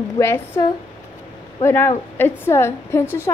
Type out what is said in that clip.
Eraser. But now it's a pencil.